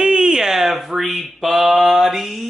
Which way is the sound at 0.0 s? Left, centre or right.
Right.